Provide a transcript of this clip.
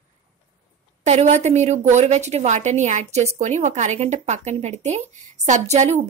తరువాత మీరు గోరువెచ్చటి వాటర్ని యాడ్ చేసుకొని ఒక అరగంట పక్కన పెడితే సబ్జాలు.